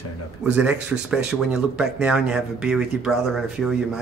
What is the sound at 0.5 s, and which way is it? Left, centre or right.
Speech, centre.